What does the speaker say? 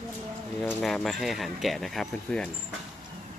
นี่น้องนามาให้อาหารแกะนะครับเพื่อนๆ